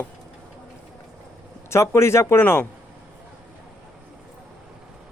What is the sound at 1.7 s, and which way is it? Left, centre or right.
Speech, left.